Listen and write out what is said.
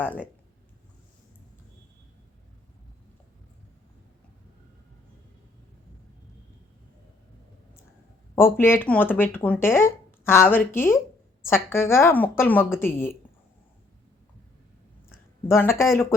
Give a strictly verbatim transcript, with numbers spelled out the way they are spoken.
ఒక ప్లేట్ మూత పెట్టుకుంటే ఆవిరికి చక్కగా ముక్కలు మగ్గుతాయి. దొండకాయలు.